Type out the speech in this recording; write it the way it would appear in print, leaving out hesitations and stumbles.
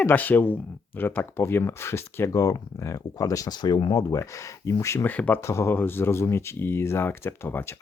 Da się, że tak powiem, wszystkiego układać na swoją modłę i musimy chyba to zrozumieć i zaakceptować.